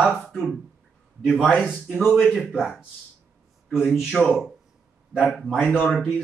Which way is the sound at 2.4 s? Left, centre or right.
Centre.